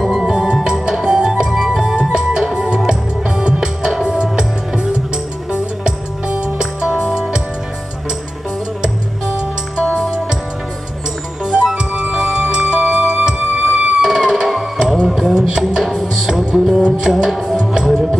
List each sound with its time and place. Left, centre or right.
0.3 s music: centre
11.4 s music: centre
14.0 s music: centre
15.8 s music: centre
16.1 s music: centre